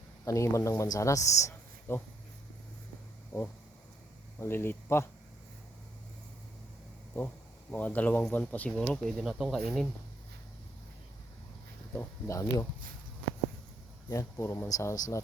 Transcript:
Taniman ng mansanas. Ito. Oh. Maliliit pa. Ito, mga 2 buwan pa siguro pwede na itong kainin. Ito, dami oh. Yan, puro mansanas lahat.